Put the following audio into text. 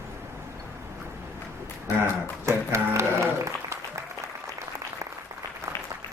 เชิญครับ